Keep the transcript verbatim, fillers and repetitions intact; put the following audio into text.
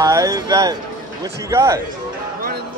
I bet. What you got?